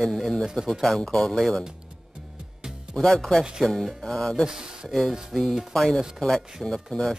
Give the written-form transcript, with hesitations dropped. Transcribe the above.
In this little town called Leyland. Without question, this is the finest collection of commercial